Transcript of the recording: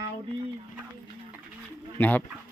นะครับ